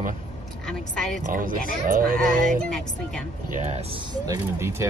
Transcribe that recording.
I'm excited to come get it next weekend. Yes, they're gonna detail.